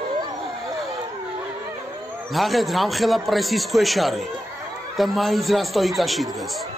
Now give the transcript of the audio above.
ნახეთ რამხელა პრესის ქვეშ არის და მაინც რა სტოიკაში დგას.